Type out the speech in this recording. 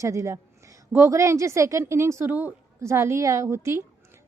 दिल्या. घोगरे यांची second inning सुरू झाली होती.